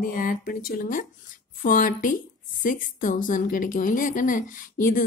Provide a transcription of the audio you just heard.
Add பண்ணி சொல்லுங்கள், 46,000 கிடைக்கும் இல்லையா கண்ணு? இது.